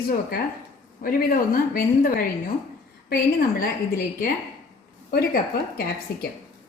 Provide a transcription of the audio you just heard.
ഒക്കെ ഒരുവിധം ഒന്ന് വെന്ത് കഴിഞ്ഞു. അപ്പോൾ ഇനി നമ്മൾ ഇതിലേക്ക് 1 കപ്പ് ക്യാപ്സിക്കം.